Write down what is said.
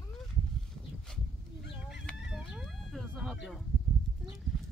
بیا.